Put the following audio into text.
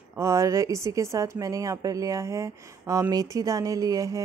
और इसी के साथ मैंने यहाँ पर लिया है मेथी दाने लिए हैं।